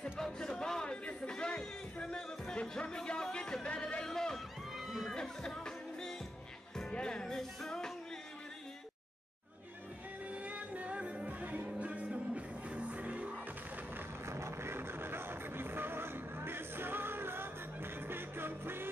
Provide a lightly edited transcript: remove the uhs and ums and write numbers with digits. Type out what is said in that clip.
To go to the bar and get some drinks. The drunker y'all get, the better they look. Yes.